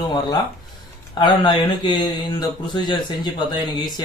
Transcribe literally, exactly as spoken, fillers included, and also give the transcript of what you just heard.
வரலாம். ஆனால் நான் எனக்கு இந்த ப்ரொசீஜர் செஞ்சு பார்த்தா எனக்கு ஈஸியாக.